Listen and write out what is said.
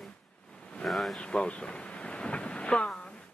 I suppose so. Bob.